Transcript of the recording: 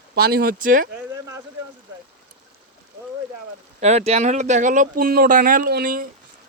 পানি হচ্ছে। এটা ট্যানেল দেখালো, পূর্ণ টানেল উনি।